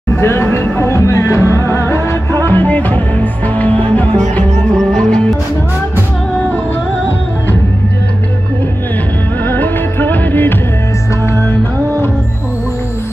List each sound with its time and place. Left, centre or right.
0.1 s speech: left
0.7 s music: left; by 5.4 s centre
9.4 s music: left